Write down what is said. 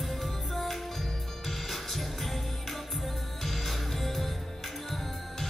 Chẳng thấy bóng dáng.